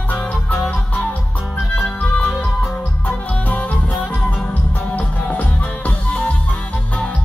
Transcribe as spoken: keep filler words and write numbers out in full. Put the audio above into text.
(no speech)